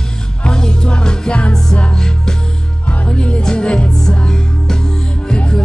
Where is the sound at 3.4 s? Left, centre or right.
Left.